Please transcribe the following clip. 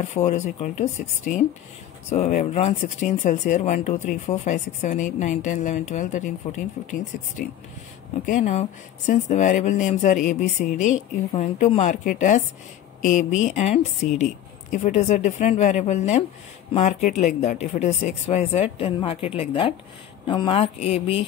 4 is equal to 16. So we have drawn 16 cells here. 1, 2, 3, 4, 5, 6, 7, 8, 9, 10, 11, 12, 13, 14, 15, 16. Okay, now since the variable names are A, B, C, D, you're going to mark it as A, B and C, D. If it is a different variable name, mark it like that. If it is X, Y, Z, then mark it like that. Now mark A, B.